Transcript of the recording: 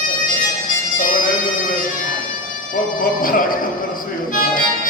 ಅವರೆಲ್ಲರೂ ಒಬ್ಬೊಬ್ಬರಾಗಿ.